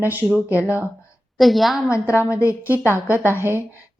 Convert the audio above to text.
सुरू केलं तर या मंत्रामध्ये इतकी ताकद आहे.